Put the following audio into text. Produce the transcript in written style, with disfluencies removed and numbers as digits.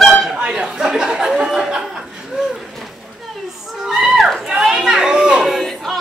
I don't. That is so Go Amar!